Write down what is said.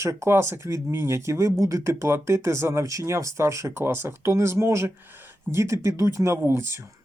Класах відмінять, і ви будете платити за навчання в старших класах. Хто не зможе, діти підуть на вулицю.